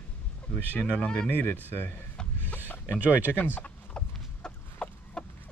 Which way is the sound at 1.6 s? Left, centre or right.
Left.